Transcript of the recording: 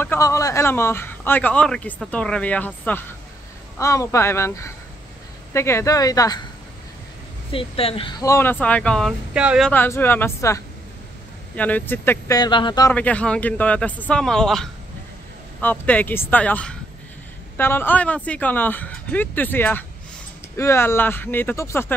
Alkaa olla elämä aika arkista Torreviejassa. Aamupäivän tekee töitä, sitten lounasaikaan käy jotain syömässä ja nyt sitten teen vähän tarvikehankintoja tässä samalla apteekista. Ja täällä on aivan sikana hyttysiä yöllä, niitä tupsahtelee.